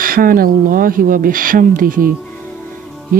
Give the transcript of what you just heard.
सुब्हानल्लाहि व बिहम्दिही।